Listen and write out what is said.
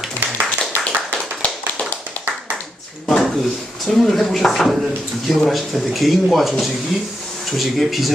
그 설문을 해보셨으면 기억을 하실 텐데 개인과 조직이 조직의 비전.